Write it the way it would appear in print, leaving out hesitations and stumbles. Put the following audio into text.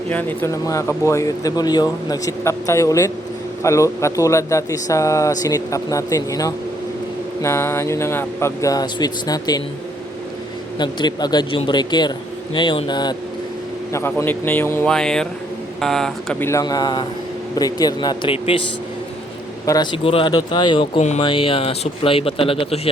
Yan, ito na mga kabuhay OFW. Nag-sit up tayo ulit. Katulad dati sa sinit up natin, you know. Na yun na nga, pag switch natin, nag-trip agad yung breaker. Ngayon at nakakonect na yung wire kabilang breaker na 3 piece. Para sigurado tayo kung may supply ba talaga to siya.